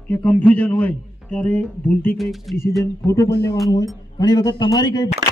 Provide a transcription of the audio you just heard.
કે કન્ફ્યુઝન હોય ત્યારે ભૂલથી કંઈક ડિસિઝન ખોટું પણ લેવાનું હોય. ઘણી વખત તમારી કંઈ.